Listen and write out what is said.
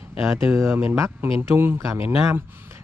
Từ miền Bắc, miền Trung, cả miền Nam.